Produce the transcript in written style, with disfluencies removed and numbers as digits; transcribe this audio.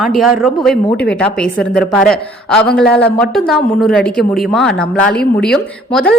பாண்டியா ரொம்பவே மோட்டிவேட்டா பேசியிருந்திருப்பாரு. அவங்களால மட்டும்தான் 300 அடிக்க முடியுமா, நம்மளாலையும் முடியும். முதல்ல.